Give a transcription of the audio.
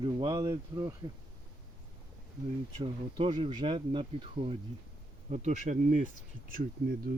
Малювали трохи. Ну нічого, теж вже на підході. Ото ще низ чуть-чуть не.